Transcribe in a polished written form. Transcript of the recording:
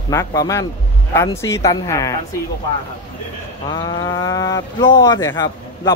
หนักประมาณตัน 4 ตัน 5 ตัน 4 กว่าๆ ครับ หล่อแท้ครับ